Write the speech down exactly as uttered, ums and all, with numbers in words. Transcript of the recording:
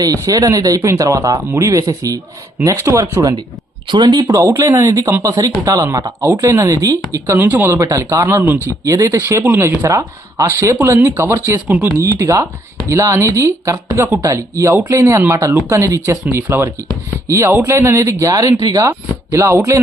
ఈ షేడ్ అనేది అయిపోయిన తర్వాత ముడి వేసేసి నెక్స్ట్ వర్క్ చూడండి. చూడండి, ఇప్పుడు అవుట్లైన్ అనేది కంపల్సరీ కుట్టాలన్నమాట. అవుట్లైన్ అనేది ఇక్కడ నుంచి మొదలు పెట్టాలి, కార్నర్ నుంచి. ఏదైతే షేపులు ఉన్నాయో చూసారా, ఆ షేపులన్నీ కవర్ చేసుకుంటూ నీట్గా ఇలా అనేది కరెక్ట్గా కుట్టాలి. ఈ అవుట్లైన్ అనమాట లుక్ అనేది ఇచ్చేస్తుంది ఈ ఫ్లవర్కి. ఈ అవుట్లైన్ అనేది గ్యారంటీగా ఇలా అవుట్లైన్.